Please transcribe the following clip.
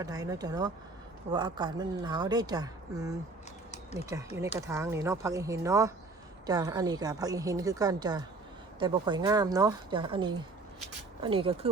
นใดเนาะจ้ะเนาะเพราะว่าอากาศมันหนาวเด้จ้ะ นี่จ้ะอยู่ในกระถางนี่เนาะผักอีหินเนาะ จ้ะอันนี้ก็ผักอีหินคือกันจ้ะแต่บ่ค่อยงามเนาะจ้ะอันนี้ก็คือ